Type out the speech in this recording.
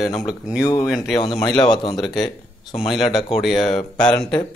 நம்மளுக்கு நியூ என்ட்ரியாக வந்து மணிலா வாத்து வந்திருக்கு. ஸோ மணிலா டக்கோடைய பேரண்ட்டு.